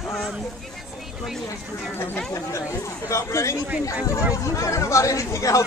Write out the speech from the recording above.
Let me ask Mr. How he feels about it. About running? We can review I don't know about anything else.